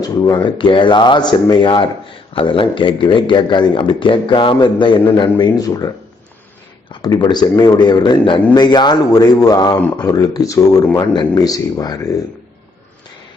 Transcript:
சொல்லுவாங்க, கேளா செம்மையார். அதெல்லாம் கேட்கவே கேட்காதீங்க. அப்படி கேட்காம இருந்தால் என்ன நன்மைன்னு சொல்கிறார். அப்படிப்பட்ட செம்மையுடையவர்கள் நன்மையால் உறைவு ஆம், அவர்களுக்கு சிவபெருமான் நன்மை செய்வார்.